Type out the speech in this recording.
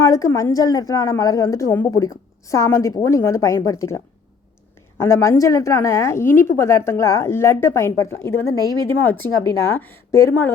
பெருமாளுக்கு மஞ்சள் நிறத்திலான மலர்கள் வந்துட்டு ரொம்ப பிடிக்கும். சாமந்தி பூவை நீங்கள் வந்து பயன்படுத்திக்கலாம். அந்த மஞ்சள் நிறத்திலான இனிப்பு பதார்த்தங்களாக லட்டை பயன்படுத்தலாம். இது வந்து நெய்வேத்தியமாக வச்சிங்க அப்படின்னா பெருமாள்.